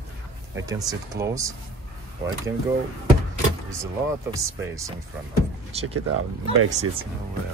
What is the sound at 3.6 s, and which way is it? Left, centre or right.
Speech, centre.